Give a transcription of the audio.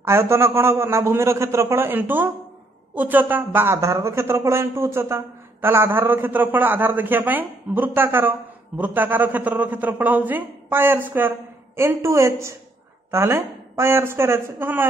ଆୟତନ କ'ଣ ହବ ନା ଭୂମିର କ୍ଷେତ୍ରଫଳ ଇଣ୍ଟୁ ଉଚ୍ଚତା ବା ଆଧାରର କ୍ଷେତ୍ରଫଳ ଇଣ୍ଟୁ ଉଚ୍ଚତା। ତାହେଲେ ଆଧାରର କ୍ଷେତ୍ରଫଳ, ଆଧାର ଦେଖିବା ପାଇଁ ବୃତ୍ତାକାର, ବୃତ୍ତାକାର କ୍ଷେତ୍ରର କ୍ଷେତ୍ରଫଳ ହେଉଛି ପାଇ ଆର୍ square into H. ତାହେଲେ ପାଇ ଆର୍ ସ୍କୋୟାର ଏଚ୍ ଘନ।